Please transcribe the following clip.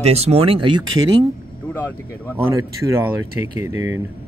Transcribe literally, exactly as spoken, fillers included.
This morning? Are you kidding? Two dollar ticket. One On a two dollar ticket, dude.